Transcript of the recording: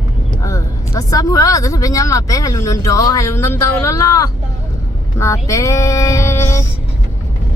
Sao sao mua rồi bên nhau mà bé hay lùn đó hay lùn tâm tàu lo lo mà bé.